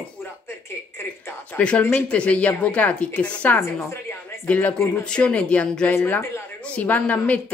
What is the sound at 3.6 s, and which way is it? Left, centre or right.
Speech, left.